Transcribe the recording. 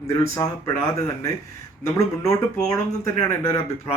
നിരുത്സാഹപ്പെടാതെ തന്നെ നമ്മൾ മുന്നോട്ട് പോകണം എന്ന് തന്നെയാണ് എന്റെ ഒരു അഭിപ്രായം.